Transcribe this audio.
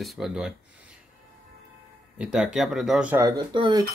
С водой. Итак, я продолжаю готовить.